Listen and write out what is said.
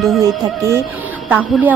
হয়ে থাকে তাহলে।